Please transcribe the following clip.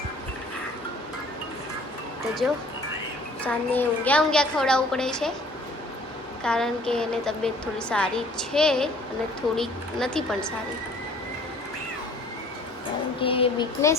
તો જો, સાંજને ઊંઘ્યા ઊંઘ્યા ખવડાવવું પડે છે, કારણ કે એને તબિયત થોડી સારી છે અને થોડીક નથી પણ સારી, કારણ કે વીકનેસ.